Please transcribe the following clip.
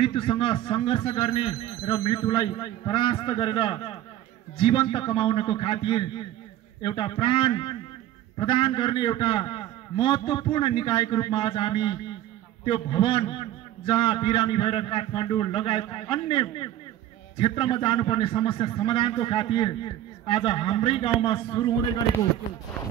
मृत्युसँग सङ्घर्ष गर्ने र मृत्युलाई परास्त गरेर जीवन्त कमाउनको खातिर एउटा प्राण प्रदान गर्ने एउटा महत्त्वपूर्ण निकायको रूपमा आज हामी त्यो भवन जहाँ बिरामी भएर काठमाडौँ लगायत अन्य क्षेत्रमा जानुपर्ने समस्या समाधानको खातिर आज हाम्रै गाउँमा सुरु हुँदै गरेको।